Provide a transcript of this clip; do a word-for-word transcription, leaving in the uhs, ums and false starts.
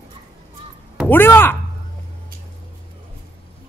俺は。